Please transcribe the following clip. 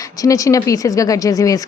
చిన్న చిన్న పీసెస్గా కట్ చేసి వేసుకున్నాను.